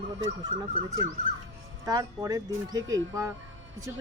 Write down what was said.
বন্দ্যোপাধ্যায় ঘোষণা করেছেন, তার পরের দিন থেকেই বা কিছু।